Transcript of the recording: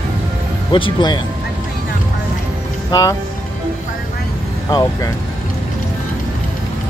What you playing? I'm playing Firelight. Huh? Firelight. Oh, okay.